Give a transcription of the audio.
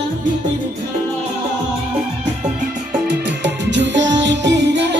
भीतर। जुदाई।